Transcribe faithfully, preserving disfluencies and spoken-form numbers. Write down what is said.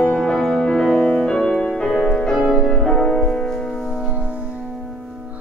(no speech)